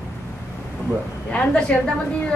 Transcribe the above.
त्या अंधश्रद्धामध्ये.